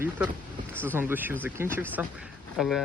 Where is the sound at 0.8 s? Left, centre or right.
Centre.